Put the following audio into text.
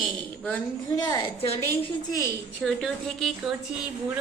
বন্ধুরা চলে এসেছে ছোট থেকে কচি বুড়ো।